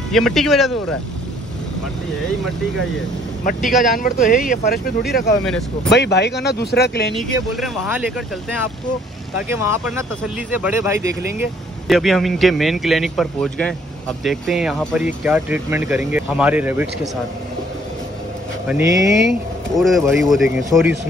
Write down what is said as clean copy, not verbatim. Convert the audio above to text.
ये मिट्टी की वजह से हो रहा है। मट्टी है ही, मट्टी का ही है। मट्टी का जानवर तो है ही, ये फर्श पे थोड़ी रखा हुआ है मैंने इसको। भाई का ना दूसरा क्लिनिक है, बोल रहे हैं वहाँ लेकर चलते हैं आपको, ताकि वहाँ पर ना तसल्ली से बड़े भाई देख लेंगे। अभी हम इनके मेन क्लिनिक पर पहुँच गए। अब देखते हैं यहाँ पर ये क्या ट्रीटमेंट करेंगे हमारे रैबिट्स के साथ। हनी, अरे भाई वो देखें, सॉरी।